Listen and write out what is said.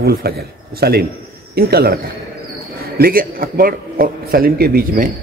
अबुल फजल सलीम, इनका लड़का। लेकिन अकबर और सलीम के बीच में।